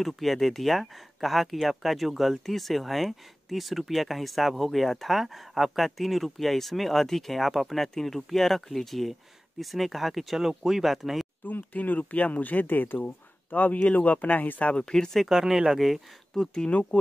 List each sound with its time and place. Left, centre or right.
0.0 s speech: centre
11.4 s speech: left
14.8 s speech: centre
15.2 s speech: centre
16.3 s speech: centre